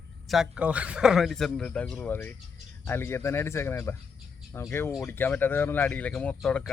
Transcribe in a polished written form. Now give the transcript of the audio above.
ചക്ക അടിച്ചിട്ടുണ്ട് കേട്ടോ കുറുവാത്. അല്ലെങ്കിൽ തന്നെ അടിച്ചേക്കണ കേട്ടാ. നമുക്ക് ഓടിക്കാൻ പറ്റാത്ത കാരണം അടിയിലൊക്കെ മൊത്തം.